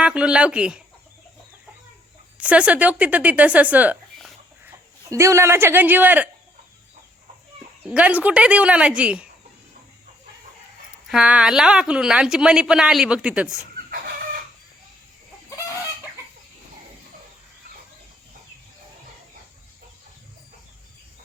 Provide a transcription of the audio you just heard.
हाकलून लाव की. सस ते तिथं तिथं सस देवनानाच्या गंजीवर. गंज कुठे देवनानाची? हा, लाव हाकलून. आमची मनी पण आली बघ तिथंच.